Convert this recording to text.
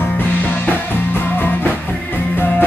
(no speech)